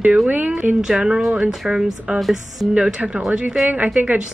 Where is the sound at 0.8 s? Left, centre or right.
Centre.